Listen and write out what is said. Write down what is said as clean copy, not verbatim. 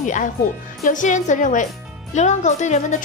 与爱护。有些人则认为，流浪狗对人们的。